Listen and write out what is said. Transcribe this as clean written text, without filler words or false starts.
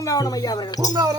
பூங்காவனம் ஐயா அவர்கள். பூங்காவனம்.